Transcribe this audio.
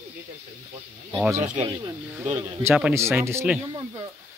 हजुर, जापानिज साइन्टिस्टले।